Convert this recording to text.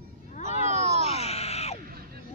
Oh!